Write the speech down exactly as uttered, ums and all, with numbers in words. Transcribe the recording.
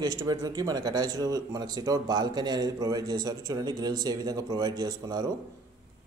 Guest బెడ్రూమ్కి మనకు attached మనకు సిట్అవుట్ బాల్కనీ అనేది ప్రొవైడ్ చేశారు. చూడండి, గ్రిల్స్ ఏ విధంగా ప్రొవైడ్ చేసుకున్నారు.